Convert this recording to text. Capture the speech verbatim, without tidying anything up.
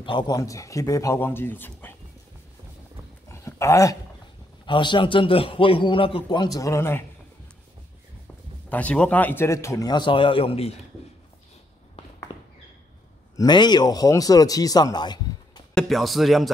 抛光机去买抛光机伫厝的，哎，好像真的恢复那个光泽了呢。但是我感觉伊这个臀要稍微要用力，没有红色的漆上来，这表示你毋知。